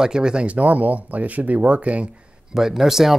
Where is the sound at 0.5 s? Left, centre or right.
Right.